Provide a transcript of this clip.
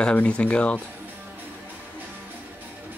Have anything else?